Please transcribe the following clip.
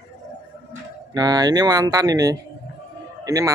Nah, ini mantan ini. Ini.